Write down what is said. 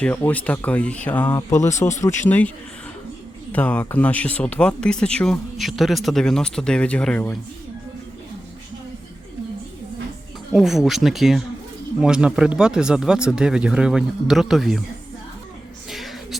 Ось такий пилосос ручний. Так, на 600 Вт 1499 гривень. Увушники можна придбати за 29 гривень дротові.